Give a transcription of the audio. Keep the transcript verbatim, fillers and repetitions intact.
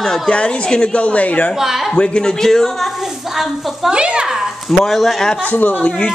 No, Daddy's gonna go later. What? We're gonna do. His, um, football? Yeah. Marla, absolutely. You.